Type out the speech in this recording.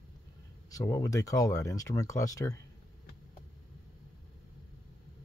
So what would they call that? Instrument cluster?